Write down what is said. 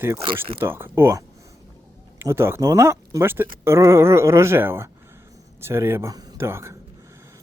Як хочете. Так. О. Отак. Ну вона, бачите, рожева. Ця риба. Так.